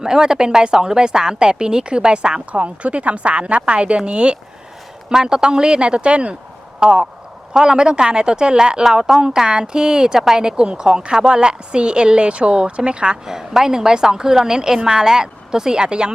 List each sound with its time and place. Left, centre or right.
0.0 s a woman's voice: centre
2.5 s a woman's voice: right
13.2 s a woman's voice: centre